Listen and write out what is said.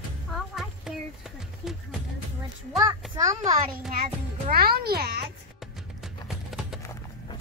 All I care is for cucumbers, which what somebody hasn't grown yet.